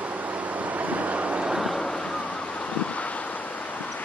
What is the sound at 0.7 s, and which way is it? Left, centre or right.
Vehicle, right.